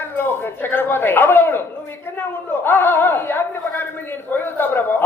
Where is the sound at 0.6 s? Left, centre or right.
Left.